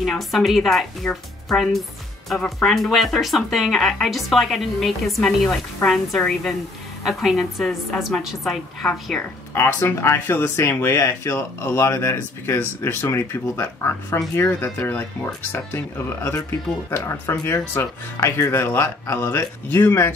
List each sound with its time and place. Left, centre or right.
0.0 s a woman's voice: centre
9.5 s speech: left